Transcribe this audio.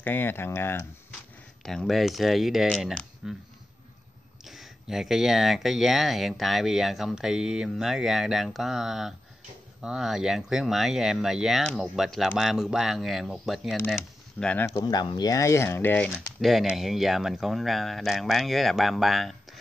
Cái thằng B, C với D này nè. Về cái giá hiện tại bây giờ công ty mới ra đang có dạng khuyến mãi với em là giá một bịch là 33.000 một bịch nha anh em, là nó cũng đồng giá với thằng D nè. D này hiện giờ mình cũng đang bán với là 33.